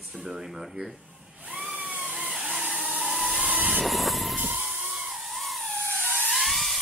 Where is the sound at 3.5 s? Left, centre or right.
Right.